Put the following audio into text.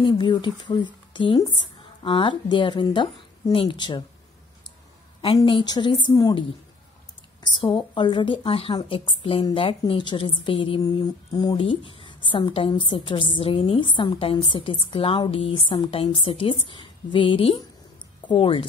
Many beautiful things are there in the nature, and nature is moody. So already I have explained that nature is very moody. Sometimes it is rainy, sometimes it is cloudy, sometimes it is very cold.